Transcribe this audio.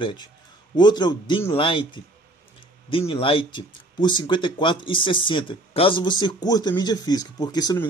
Frete. O outro é o Dim Light por R$ 54,60. Caso você curta mídia física, porque se eu não me